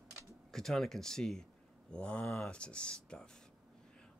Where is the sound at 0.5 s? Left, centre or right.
Centre.